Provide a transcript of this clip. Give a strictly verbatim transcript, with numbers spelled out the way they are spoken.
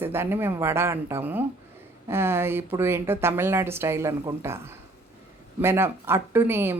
దాన్ని మేము వడ అంటాము. ఇప్పుడు ఏంటో తమిళనాడు స్టైల్ అనుకుంటా. మెన అట్టుని.